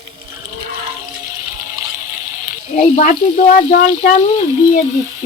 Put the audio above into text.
এই বাটি ধোয়া জলটা আমি দিয়ে দিচ্ছি।